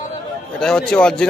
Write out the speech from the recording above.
এটা হচ্ছে অরিজিনাল।